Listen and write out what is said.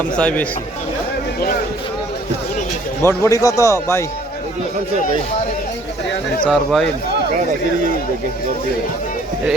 দাম চাই বেশি। বটবটি কত ভাই? 4 ভাই।